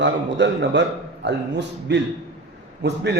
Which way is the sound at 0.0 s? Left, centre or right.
Right.